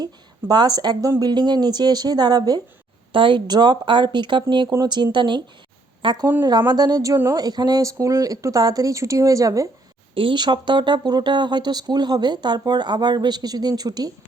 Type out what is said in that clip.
বাস একদম বিল্ডিংয়ের নিচে এসেই দাঁড়াবে, তাই ড্রপ আর পিক আপ নিয়ে কোনো চিন্তা নেই। এখন রামাদানের জন্য এখানে স্কুল একটু তাড়াতাড়ি ছুটি হয়ে যাবে। এই সপ্তাহটা পুরোটা হয়তো স্কুল হবে, তারপর আবার বেশ কিছুদিন ছুটি।